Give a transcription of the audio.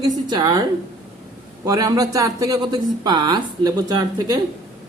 গেছি 4, পরে আমরা 4 থেকে কত গেছি 5, লিখবো 4 থেকে।